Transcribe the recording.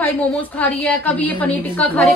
भाई मोमोज खा रही है, कभी ये पनीर टिक्का खा रही है।